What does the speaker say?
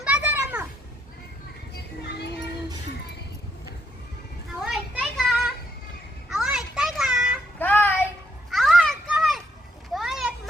जरा मग. अहो, ऐकताय का? अहो, ऐकताय का? काय? अहो, ऐका बाई. इथं एक.